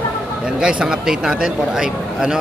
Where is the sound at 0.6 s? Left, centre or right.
Centre.